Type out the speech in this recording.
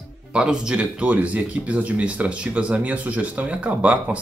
Para os diretores e equipes administrativas, a minha sugestão é acabar com a